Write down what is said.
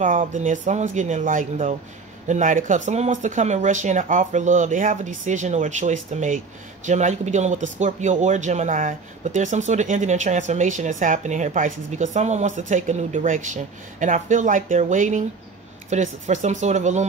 Involved in this. Someone's getting enlightened though. The Knight of Cups. Someone wants to come and rush in and offer love. They have a decision or a choice to make. Gemini, you could be dealing with a Scorpio or a Gemini, but there's some sort of ending and transformation that's happening here, Pisces, because someone wants to take a new direction. And I feel like they're waiting for this, for some sort of illumination.